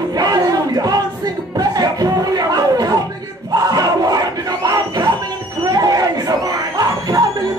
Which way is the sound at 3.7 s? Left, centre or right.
Right.